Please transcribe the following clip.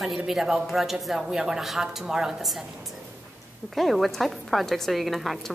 A little bit about projects that we are going to hack tomorrow in the Senate. Okay, what type of projects are you going to hack tomorrow?